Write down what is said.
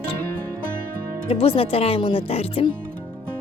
Гарбуз натираємо на терці.